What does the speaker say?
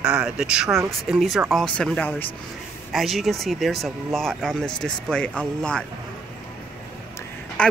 The trunks, and these are all $7. As you can see, there's a lot on this display, a lot. I